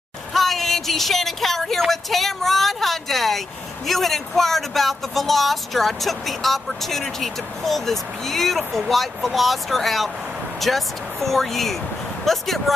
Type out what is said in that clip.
Hi Angie, Shannon Cowart here with Tameron Hyundai. You had inquired about the Veloster. I took the opportunity to pull this beautiful white Veloster out just for you. Let's get right